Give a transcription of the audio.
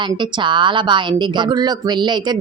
అంటే చాలా బాగుంది. గర్భగుడిలోకి వెళ్ళి అయితే.